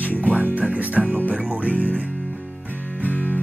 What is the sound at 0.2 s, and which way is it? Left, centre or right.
Music, right.